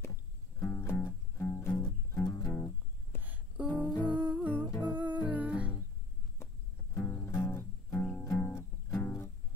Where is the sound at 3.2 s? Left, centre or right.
Centre.